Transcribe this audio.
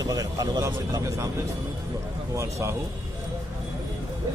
के सामने सुमित कुमार साहू।